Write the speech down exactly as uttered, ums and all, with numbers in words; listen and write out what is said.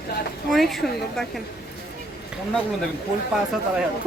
অনেক সুন্দর দেখেন। ওড়নাগুলো দেখেন, ফুল পাঁচ হাত, আড়াই হাত।